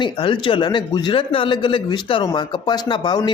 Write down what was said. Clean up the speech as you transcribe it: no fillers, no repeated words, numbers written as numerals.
હલચલ અને ગુજરાતના અલગ અલગ વિસ્તારોમાં કપાસના ભાવની.